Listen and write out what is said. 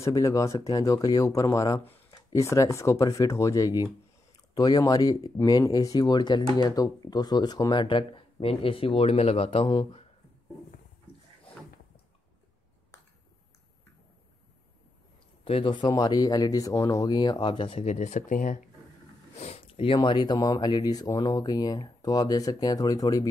से भी लगा सकते हैं, जो कि ये ऊपर हमारा इस तरह इसके ऊपर फिट हो जाएगी। तो ये हमारी main AC board की LED है। तो दोस्तों इसको मैं direct main AC board में लगाता हूँ। तो ये दोस्तों हमारी LEDs on हो गई हैं, आप जैसे कि देख सकते हैं ये हमारी तमाम LEDs on हो गई हैं। तो आप देख सकते हैं थोड़ी थोड़ी।